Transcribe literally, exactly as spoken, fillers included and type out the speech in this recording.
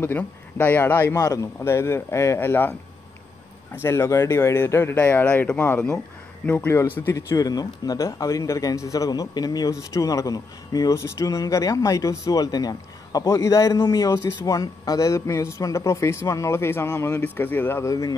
ത്തിനും ഡയാഡായി മാറുന്നു. അതായത് എല്ലാ സെല്ലൊക്കെ ഡിവൈഡ് ചെയ്തിട്ട് ഒരു ഡയാഡായിട്ട് മാറുന്നു. ന്യൂക്ലിയോളസ് തിരിച്ചു വരുന്നു. എന്നിട്ട് അവർ ഇന്റർകൈനസിസ് നടക്കുന്നു. പിന്നെ മിയോസിസ് ടു നടക്കുന്നു. മിയോസിസ് ടു നിങ്ങൾക്കറിയാം, മൈറ്റോസിസ് പോലെ തന്നെയാണ്. അപ്പോൾ ഇതായിരുന്നു മിയോസിസ് വൺ. അതായത് മിയോസിസ് വണ്ണിന്റെ പ്രൊഫേസ് വൺ എന്നുള്ള ഫേസാണ് നമ്മൾ ഡിസ്കസ് ചെയ്തത്. അത് നിങ്ങൾ.